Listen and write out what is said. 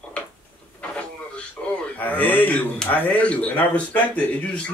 Whole nother story. I hear you. I hear you. And I respect it. You just